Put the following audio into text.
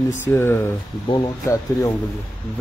ال boulon تاع ال triangle.